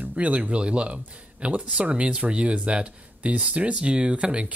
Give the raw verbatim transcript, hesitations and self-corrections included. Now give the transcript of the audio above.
Really, really low. And what this sort of means for you is that the students you kind of